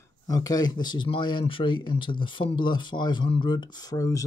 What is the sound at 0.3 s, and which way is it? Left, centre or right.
Speech, centre.